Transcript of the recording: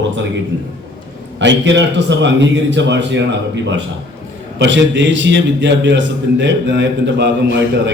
പുറത്തിറക്കിയിട്ടുണ്ട്. ഐക്യരാഷ്ട്രസഭ അംഗീകരിച്ച ഭാഷയാണ് അറബി ഭാഷ. പക്ഷേ ദേശീയ വിദ്യാഭ്യാസത്തിന്റെ നയത്തിന്റെ ഭാഗമായിട്ട്.